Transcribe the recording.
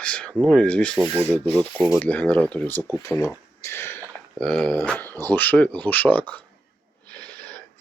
Ну і, звісно, буде додатково для генераторів закуплено глушак.